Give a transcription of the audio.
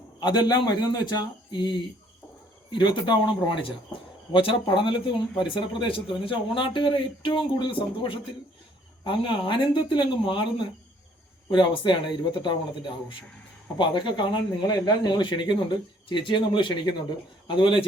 അതെല്ലാം വരുന്നതെന്ന് വെച്ചാൽ ഈ 28-ാം ഓണം പ്രമാണിച്ച ഓച്ചിറ പടനിലത്തും പരിസര പ്രദേശത്തും എന്ന് വെച്ചാൽ ഓണാട്ടുകര ഏറ്റവും കൂടുതൽ സന്തോഷത്തിൽ അങ്ങ് ആനന്ദത്തിൽ അങ്ങ് മാറുന്ന ഒരവസ്ഥയാണ് 28-ാം ഓണത്തിന്റെ ആഘോഷം. അപ്പോൾ അതൊക്കെ കാണാൻ നിങ്ങളെല്ലാവരും ഞങ്ങൾ ക്ഷണിക്കുന്നുണ്ട്. ചേച്ചിയെ നമ്മൾ ക്ഷണിക്കുന്നുണ്ട്. അതുപോലെ.